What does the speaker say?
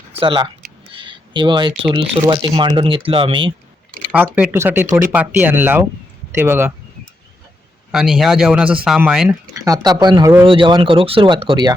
चला, हे बघा, हे चूल सुरुवातीक मांडून घेतलो आम्ही. आग पेटूसाठी थोडी पाती आणलाव, ते बघा. आणि ह्या जेवणाचं सामान. आता आपण हळूहळू जेवण करूक सुरुवात करूया.